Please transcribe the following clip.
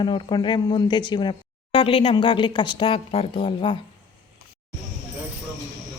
ನೋಡಿಕೊಂಡ್ರೆ ಮುಂದೆ ಜೀವನ ಆಗಲಿ ನಮಗಾಗಲಿ ಕಷ್ಟ ಆಗಬಾರ್ದು ಅಲ್ವಾ?